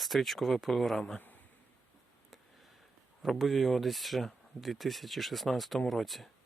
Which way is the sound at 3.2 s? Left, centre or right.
Centre.